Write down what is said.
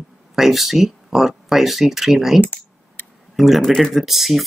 5C or 5C39, and we'll update it with C5.